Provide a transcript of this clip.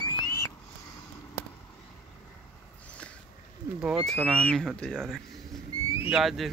बहुत हरामी होते जा रहे हैं। गाय देख।